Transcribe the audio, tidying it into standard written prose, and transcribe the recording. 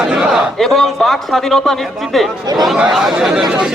এবং বাক স্বাধীনতা নিশ্চিতে।